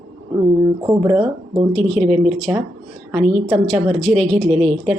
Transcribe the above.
खोबरं, 2-3 हिरव्या मिरच्या आणि चमचाभर जिरे घेतलेले. त्या.